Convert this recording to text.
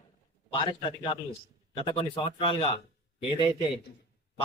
forest అధికారులు గత కొన్ని సంవత్సరాలుగా ఏదైతే